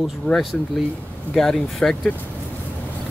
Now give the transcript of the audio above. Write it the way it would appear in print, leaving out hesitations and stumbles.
Recently got infected.